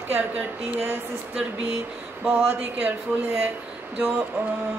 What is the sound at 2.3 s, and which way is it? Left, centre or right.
Speech, right.